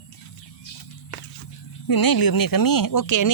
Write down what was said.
อยู่ในหลืบนี่ก็มี โอเคนี่